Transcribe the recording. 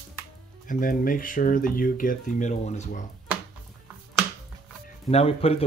And then make sure that you get the middle one as well. Now we put the